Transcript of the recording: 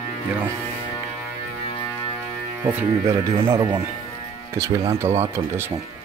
You know, hopefully we better do another one, because we learned a lot from this one.